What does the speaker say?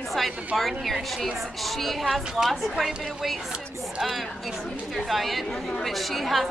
Inside the barn here, she has lost quite a bit of weight since we switched their diet, but she has